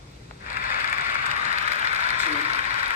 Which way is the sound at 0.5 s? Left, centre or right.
Left.